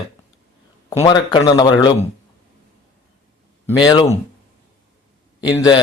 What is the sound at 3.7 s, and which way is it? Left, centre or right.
Speech, centre.